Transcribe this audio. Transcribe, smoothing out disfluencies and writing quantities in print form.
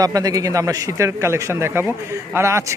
আপনাদেরকে কিন্তু আমরা শীতের কালেকশন দেখাবো। আর আজকে।